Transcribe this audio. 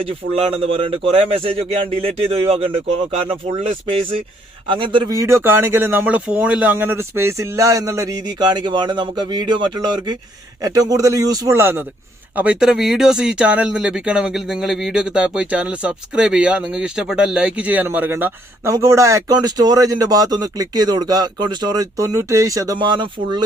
ഫുള്ളാണെന്ന് പറയുന്നുണ്ട്. കുറേ മെസ്സേജൊക്കെ ഞാൻ ഡിലീറ്റ് ചെയ്ത് ഒഴിവാക്കുന്നുണ്ട്. കാരണം ഫുള്ള് സ്പേസ് അങ്ങനത്തെ ഒരു വീഡിയോ കാണിക്കൽ നമ്മൾ ഫോണിൽ അങ്ങനെ ഒരു സ്പേസ് ഇല്ല എന്നുള്ള രീതി കാണിക്കുമ്പോഴാണ് നമുക്ക് വീഡിയോ മറ്റുള്ളവർക്ക് ഏറ്റവും കൂടുതൽ യൂസ്ഫുൾ ആകുന്നത്. അപ്പോൾ ഇത്തരം വീഡിയോസ് ഈ ചാനലിൽ നിന്ന് ലഭിക്കണമെങ്കിൽ നിങ്ങൾ വീഡിയോക്ക് താഴെ പോയി ചാനൽ സബ്സ്ക്രൈബ് ചെയ്യുക. നിങ്ങൾക്ക് ഇഷ്ടപ്പെട്ടാൽ ലൈക്ക് ചെയ്യാനും മറക്കണ്ട. നമുക്കിവിടെ അക്കൗണ്ട് സ്റ്റോറേജിന്റെ ഭാഗത്തൊന്ന് ക്ലിക്ക് ചെയ്ത് കൊടുക്കുക. Account storage 97% full.